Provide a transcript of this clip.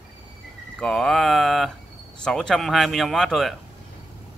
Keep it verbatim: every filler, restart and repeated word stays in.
Có sáu trăm hai mươi lăm oát thôi ạ.